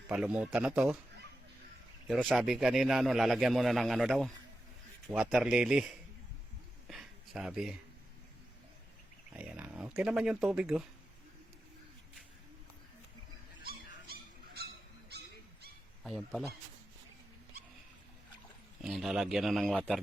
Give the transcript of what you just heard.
Palumutan na to. Pero sabi kanina, ano, lalagyan mo na ng ano daw, water lily. Sabi. Ayan na. Okay naman yung tubig, oh. Ayan pala. Ayan, lalagyan na ng water.